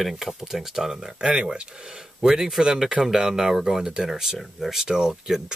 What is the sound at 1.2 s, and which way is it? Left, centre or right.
Speech, centre.